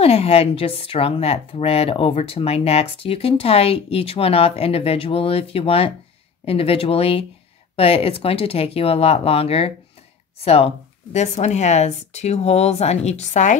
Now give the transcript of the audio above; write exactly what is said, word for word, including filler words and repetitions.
Went ahead and just strung that thread over to my next. You can tie each one off individually if you want, individually, but it's going to take you a lot longer. So this one has two holes on each side.